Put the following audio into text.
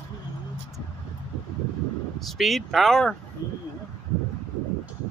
Speed, power.